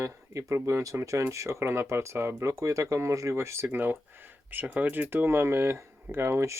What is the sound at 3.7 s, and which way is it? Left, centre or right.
Speech, right.